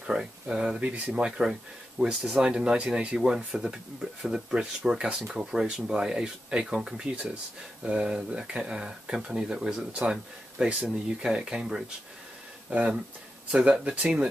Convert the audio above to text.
The BBC Micro was designed in 1981 for the British Broadcasting Corporation by Acorn Computers, a company that was at the time based in the UK at Cambridge. So that the team that